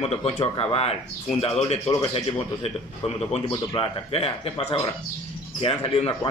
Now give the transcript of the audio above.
Motoconcho a cabal, fundador de todo lo que se ha hecho en motocicleta, fue Motoconcho Puerto Plata. ¿Qué pasa ahora? Que han salido unas cuantas.